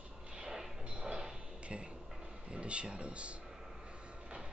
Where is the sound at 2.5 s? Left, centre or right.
Right.